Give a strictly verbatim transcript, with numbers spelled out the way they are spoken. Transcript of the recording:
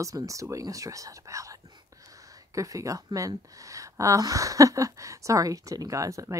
Husband's still being a stress out about it. Go figure, men. Um, sorry to any guys that may